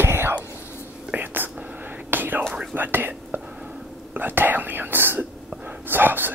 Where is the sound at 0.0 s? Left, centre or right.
Right.